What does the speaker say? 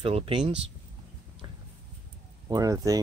Philippines. One of the